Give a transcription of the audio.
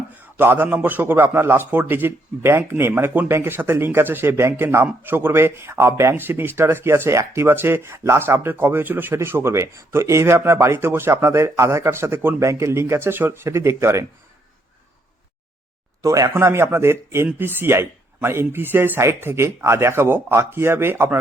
তো আধার নম্বর শো করবে, আপনার last 4 digit, bank name মানে কোন ব্যাংকের সাথে লিঙ্ক আছে সেই ব্যাংকের নাম শো করবে, আর bank seeding status কি আছে, অ্যাক্টিভ আছে, লাস্ট আপডেট কবে হয়েছিল সেটি শো করবে। তো এইভাবে আপনার বাড়িতে বসে আপনাদের আধার কার্ডের সাথে কোন ব্যাংকের লিঙ্ক আছে সেটি দেখতে পারেন। তো এখন আমি আপনাদের এনপিসিআই মানে এনপিসিআই সাইট থেকে দেখাবো কীভাবে আপনারা।